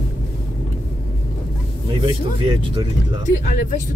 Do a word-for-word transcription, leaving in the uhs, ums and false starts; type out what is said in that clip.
No i weź tu wjedź do Lidla. Ty, ale weź tu.